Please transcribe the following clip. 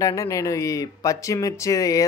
అంటే నేను ఈ పచ్చిమిర్చి.